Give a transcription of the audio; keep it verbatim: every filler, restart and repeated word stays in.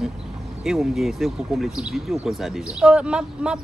E ou m gen, se ou pou konble tout vid yo, ou konn sa deja. Oh, m ap, m ap.